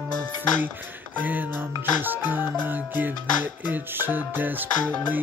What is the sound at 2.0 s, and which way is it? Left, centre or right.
Speech, right.